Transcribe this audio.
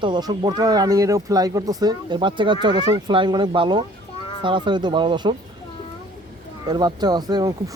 তো দর্শক বর্তমানে রানিং এটাও ফ্লাই করতেছে। এর বাচ্চা কাচ্চা দর্শক ফ্লাইং অনেক ভালো, সারাসারি তো ভালো দর্শক। এর বাচ্চাও আছে এবং খুব।